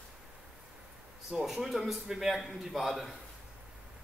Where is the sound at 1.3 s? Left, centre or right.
Centre.